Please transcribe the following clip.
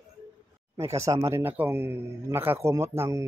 May kasama rin akong nakakumot ng